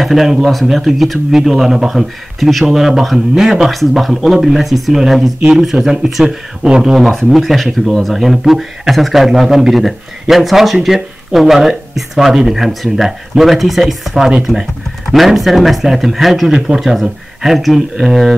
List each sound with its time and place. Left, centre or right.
0.0 s speech: centre
7.2 s speech: centre